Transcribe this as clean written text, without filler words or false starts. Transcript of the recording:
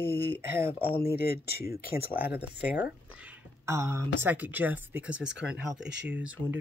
They have all needed to cancel out of the fair. Psychic Jeff, because of his current health issues, Wounded.